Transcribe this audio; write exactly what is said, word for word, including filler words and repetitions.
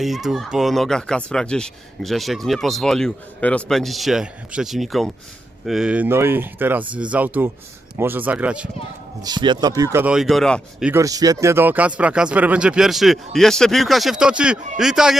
I tu po nogach Kaspra gdzieś Grzesiek nie pozwolił rozpędzić się przeciwnikom. Yy, No i teraz z autu może zagrać. Świetna piłka do Igora. Igor świetnie do Kaspra. Kasper będzie pierwszy. Jeszcze piłka się wtoczy i tak.